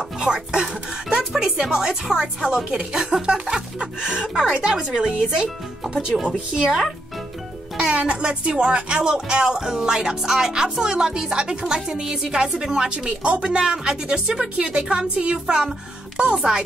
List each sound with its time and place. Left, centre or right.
0.2 s a woman's voice: centre
7.7 s a woman's voice: right